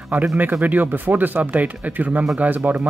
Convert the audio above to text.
I did make a video before this update, if you remember guys, about a month.